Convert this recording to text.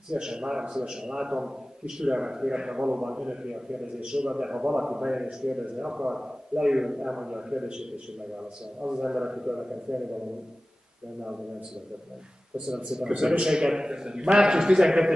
Szívesen várom, szívesen látom, kis türelmet kérek, mert valóban önöké a kérdezés joga, de ha valaki bejön és kérdezni akar, leül, elmondja a kérdését, és én megválaszolom. Az az ember, akitől nekem félnivalóm lenne, az még nem született meg. Köszönöm szépen a kérdéseiket. Március 12.